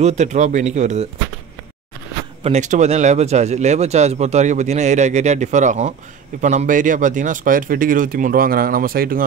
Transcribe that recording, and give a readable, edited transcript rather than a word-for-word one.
28 ரூபா மேனிக்கு வருது. இப்போ நெக்ஸ்ட்டு பார்த்தீங்கன்னா labour charge. Labour charge பொறுத்த வரைக்கும் பார்த்தீங்கன்னா ஏரியாவுக்கு ஏரியா டிஃபர் ஆகும். இப்போ நம்ம ஏரியா பார்த்தீங்கன்னா ஸ்கொயர் ஃபீட்டுக்கு 23 ரூபாங்கிறாங்க. நம்ம சைட்டுக்கும்.